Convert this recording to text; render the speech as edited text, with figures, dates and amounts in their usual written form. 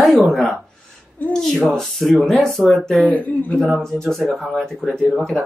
ないような気がするよね。そうやってベトナム人女性が考えてくれているわけだ。